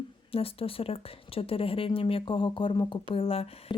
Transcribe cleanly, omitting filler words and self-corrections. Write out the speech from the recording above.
На 144 гривні м'якого корму купила.